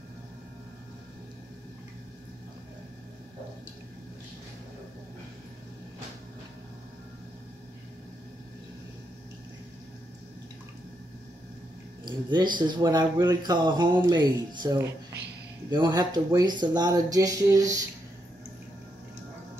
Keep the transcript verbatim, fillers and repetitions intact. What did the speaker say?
And this is what I really call homemade. So you don't have to waste a lot of dishes.